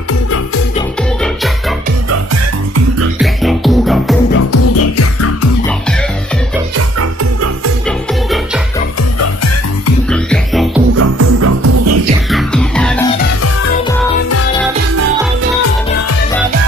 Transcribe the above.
(no speech)